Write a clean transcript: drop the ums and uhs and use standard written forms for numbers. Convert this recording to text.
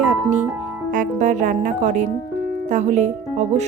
আপনি একবার রান্না করেন তাহলে অবশ্যই।